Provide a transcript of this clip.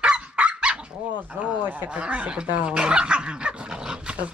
О, Зося, как всегда у нас.